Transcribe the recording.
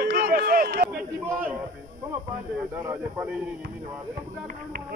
Daraja pale hii ni nini wapi?